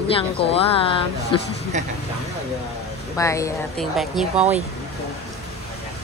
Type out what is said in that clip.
Nhân của bài Tiền bạc như voi.